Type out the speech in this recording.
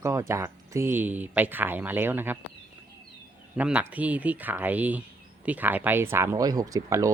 ก็จากที่ไปขายมาแล้วนะครับ น้ำหนักที่ขายไป 360กว่าโล